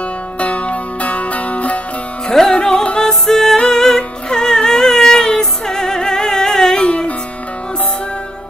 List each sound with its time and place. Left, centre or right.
0.4 s music: left
2.2 s music: centre
2.8 s music: left
3.1 s music: centre